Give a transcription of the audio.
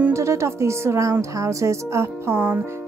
100 of these roundhouses up on